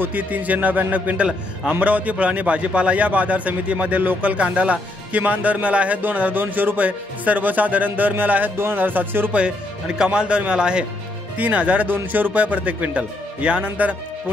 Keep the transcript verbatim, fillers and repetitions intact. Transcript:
होती तीनशे नव्याण्णव क्विंटल. अमरावती फळ आणि भाजीपाला या बाजार समितीमध्ये लोकल कांद्याला किमान दर मिळाला आहे दोन हजार दोनशे रुपये, सर्वसाधारण दर मिळाला आहे दोन हजार सातशे रुपये आणि कमाल दर मिळाला आहे तीन हजार दोनशे रुपये प्रत्येक क्विंटल. यानंतर.